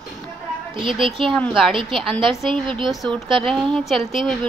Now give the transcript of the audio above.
तो ये देखिए, हम गाड़ी के अंदर से ही वीडियो शूट कर रहे हैं, चलती हुई।